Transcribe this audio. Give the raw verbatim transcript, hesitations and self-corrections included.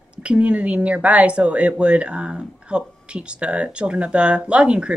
Community nearby, so it would um, help teach the children of the logging crew.